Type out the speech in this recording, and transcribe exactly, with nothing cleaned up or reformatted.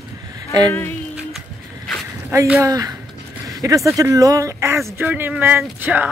And uh, yeah, it was such a long ass journey, man.